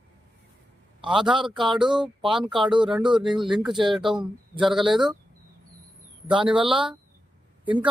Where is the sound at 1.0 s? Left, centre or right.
Centre.